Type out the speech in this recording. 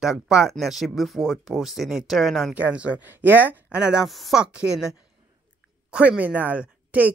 Partnership before posting it. Turn on cancel. Yeah? Another fucking criminal. Take.